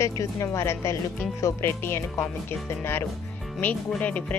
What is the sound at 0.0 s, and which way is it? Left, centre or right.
Speech, left.